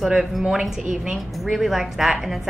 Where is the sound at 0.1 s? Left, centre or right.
Centre.